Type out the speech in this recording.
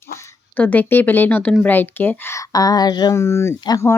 তো দেখতেই পেলে নতুন ব্রাইডকে। আর এখন।